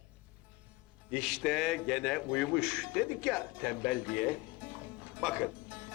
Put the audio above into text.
İşte gene uyumuş. Dedik ya tembel diye. Bakın.